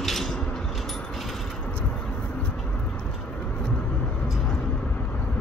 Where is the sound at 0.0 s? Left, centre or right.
Centre.